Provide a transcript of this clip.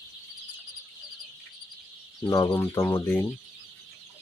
নবমতম দিন।